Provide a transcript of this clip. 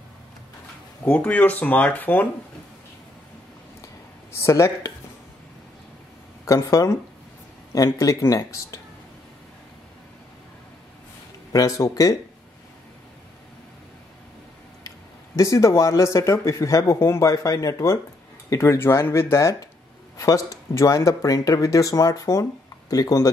Go to your smartphone, select confirm and click next. Press OK. This is the wireless setup. If you have a home Wi-Fi network, it will join with that. First, join the printer with your smartphone. Click on the